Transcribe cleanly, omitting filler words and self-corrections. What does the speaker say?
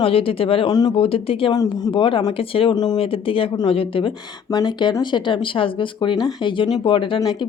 নজর দিতে পারে। অন্য বউদের দিকে আমার বর আমাকে ছেড়ে অন্য মেয়েদের দিকে এখন নজর দেবে, মানে কেন সেটা আমি সাজগোজ করি না, এই জন্যই বরেরা নাকি।